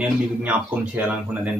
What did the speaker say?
నేను మీకు జ్ఞాపకం చేయాలనుకున్నది.